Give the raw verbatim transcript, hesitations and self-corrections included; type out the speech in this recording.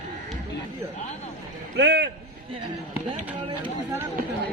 Play.